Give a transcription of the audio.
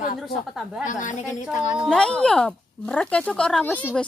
Terus apa tambahan? Tangane kene tangan. Lah iya, mereka kok ora wis-wis.